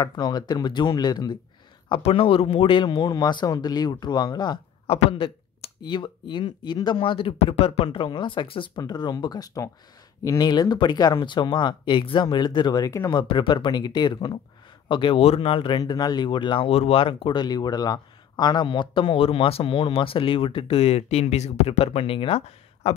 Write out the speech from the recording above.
பண்ணுவாங்க திரும்ப ஜூன்லேருந்து. அப்படின்னா ஒரு 3 மாதம் வந்து லீவ் விட்டுருவாங்களா? அப்போ இந்த மாதிரி ப்ரிப்பேர் பண்ணுறவங்களாம் சக்ஸஸ் பண்ணுறது ரொம்ப கஷ்டம். இன்னையிலேருந்து படிக்க ஆரம்பித்தோமா எக்ஸாம் எழுதுகிற வரைக்கும் நம்ம ப்ரிப்பேர் பண்ணிக்கிட்டே இருக்கணும். ஓகே, ஒரு நாள் 2 நாள் லீவ் விடலாம், ஒரு வாரம் கூட லீவ் விடலாம். ஆனால் மொத்தமாக ஒரு மாதம் 3 மாதம் லீவ் விட்டுட்டு டிஎன்பிஎஸ்சிக்கு ப்ரிப்பேர் பண்ணிங்கன்னா.